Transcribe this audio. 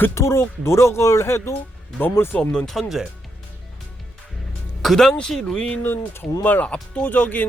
그토록 노력을 해도 넘을 수 없는 천재. 그 당시 루이는 정말 압도적인